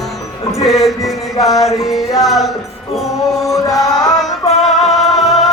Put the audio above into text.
যেদিন গাড়িয়াল উড়াল।